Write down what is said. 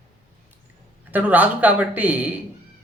అతడు రాజు కాబట్టి.